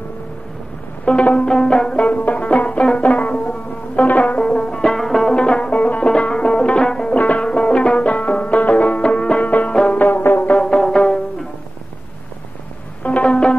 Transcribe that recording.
(no speech)